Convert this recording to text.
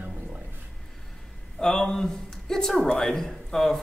Family life? It's a ride.